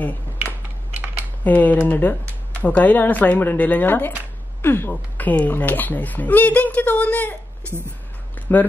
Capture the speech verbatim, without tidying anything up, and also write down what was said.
ഏ ഓ, കയ്യിലാണ് സ്ലൈം ഇടണ്ടേ അല്ലേ ഞാൻ? Okay, nice nice nice. ഇനി ഇതെനിക്ക് തോന്നുന്നു. വെറുതെ.